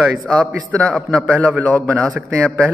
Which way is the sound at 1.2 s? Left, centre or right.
Right.